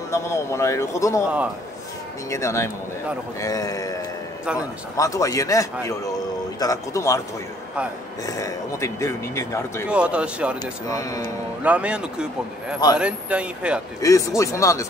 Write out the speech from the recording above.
なものをもらえるほどの人間ではないもので。なるほど。残念でした。まあとはいえね、いろいろいただくこともあるという、表に出る人間であるという。今日は私あれですよ、ラーメン屋のクーポンでね、バレンタインフェアっていう。すごい、そんなんです。